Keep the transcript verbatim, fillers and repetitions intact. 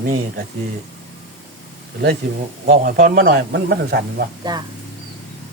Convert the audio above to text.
นี่ก็สิ ก็เลยสิเว้าให้พรมาหน่อยมันมันสั้นๆแม่นบ่ จ้ะ